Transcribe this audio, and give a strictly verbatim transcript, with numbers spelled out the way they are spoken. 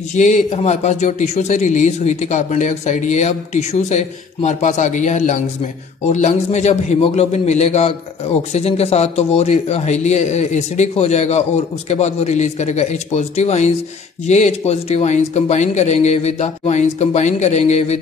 ये हमारे पास जो टिश्यू से रिलीज़ हुई थी कार्बन डाइऑक्साइड, ये अब टिश्यू से हमारे पास आ गई है लंग्स में, और लंग्स में जब हीमोग्लोबिन मिलेगा ऑक्सीजन के साथ तो वो हाईली एसिडिक हो जाएगा और उसके बाद वो रिलीज़ करेगा H positive ions. ये H positive ions combine करेंगे with ions combine करेंगे विद।